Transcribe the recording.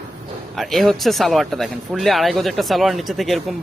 আর এ হচ্ছে সালোয়ারটা দেখেন, ফুললি 2.5 গজ একটা সালোয়ার, নিচে থেকে এরকম।